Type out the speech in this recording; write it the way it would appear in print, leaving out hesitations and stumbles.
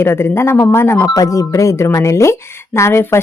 ಇರೋದ್ರಿಂದ ನಮ್ಮಮ್ಮ ನಮ್ಮ ಅಪ್ಪಾಜಿ ಇಬ್ಬರೇ ಇದ್ರು ಮನೇಲಿ. ನಾವೇ ಫಸ್ಟ್.